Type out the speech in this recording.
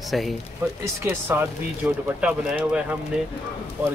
सही। और इसके साथ भी जो दुपट्टा बनाया हुआ है हमने, और।